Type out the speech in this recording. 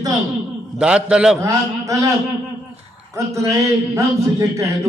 दाद तलब। दाद तलब कतरे नम से ये कह दो।